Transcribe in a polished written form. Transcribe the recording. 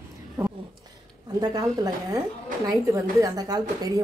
அந்த காலத்துலங்க நைட்டு வந்து அந்த காலத்து பெரிய.